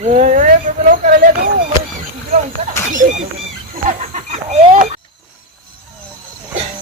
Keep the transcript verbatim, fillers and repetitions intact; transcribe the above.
એ પેલો કરે લે તું. મને. એ.